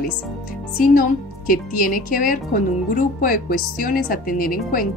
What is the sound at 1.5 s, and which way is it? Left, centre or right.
Speech, centre.